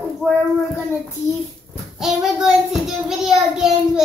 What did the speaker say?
Where we're gonna deep. And we're going to do video games.